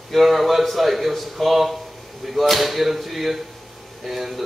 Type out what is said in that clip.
Get on our website, give us a call. We'll be glad to get them to you. And